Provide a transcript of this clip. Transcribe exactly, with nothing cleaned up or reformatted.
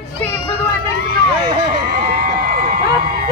Team for the win, make some noise.